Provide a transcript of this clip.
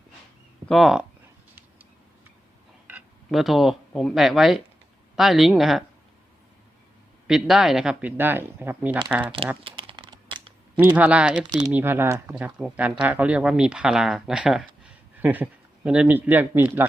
ก็ เบอร์โทรผมแปะไว้ใต้ลิงก์นะฮะ ปิดได้นะครับ ปิดได้นะครับ มีราคานะครับ มีพารา FC มีพารานะครับวงการพระเขาเรียกว่ามีพารานะฮะ ไม่ได้มีเรียกมีรา